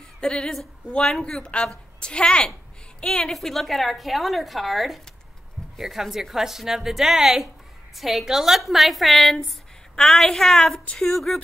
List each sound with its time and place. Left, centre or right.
0.2 s a woman's voice: centre